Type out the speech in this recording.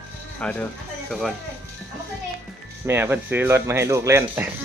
เอาดูทุกคน แม่เพิ่นซื้อรถมาให้ลูกเล่น